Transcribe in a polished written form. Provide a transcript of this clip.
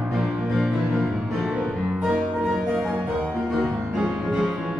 (no speech)